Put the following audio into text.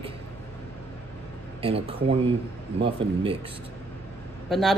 And a corn muffin mixed. But not